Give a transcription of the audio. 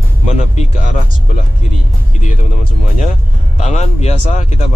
Menepi ke arah sebelah kiri. Gitu ya teman-teman semuanya. Tangan biasa kita.